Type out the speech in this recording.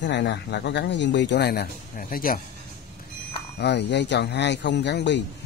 Thế này nè là có gắn cái viên bi chỗ này nè, thấy chưa? Rồi dây tròn 2 không gắn bi.